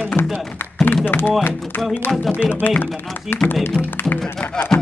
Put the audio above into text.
He's the boy. Well, he was the little baby, but now she's the baby.